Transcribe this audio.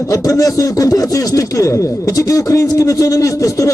А принесли окупацію штики. І тільки українські націоналісти 100.